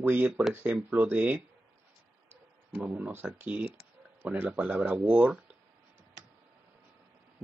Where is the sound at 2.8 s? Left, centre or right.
Centre.